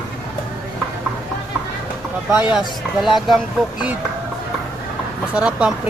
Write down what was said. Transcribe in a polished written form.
Kabayas, Dalagang Bukid. Masarap ang